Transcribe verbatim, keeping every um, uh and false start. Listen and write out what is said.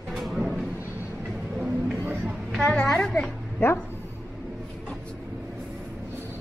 Er det her oppe? Ja.